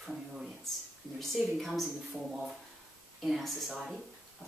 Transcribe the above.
From your audience. And the receiving comes in the form of, in our society, of